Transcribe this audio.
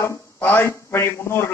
தாய் வழி முன்னோர்கள்.